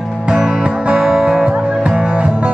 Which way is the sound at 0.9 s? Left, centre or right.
Centre.